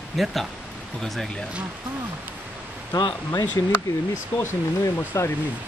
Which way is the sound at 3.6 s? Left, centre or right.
Left.